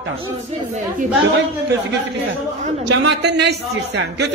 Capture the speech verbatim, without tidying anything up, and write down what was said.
Yox, gözü gözü gözü. Cəmaatdan nə istəyirsən? Götür.